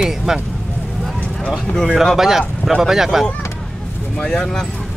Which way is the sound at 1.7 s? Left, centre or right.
Centre.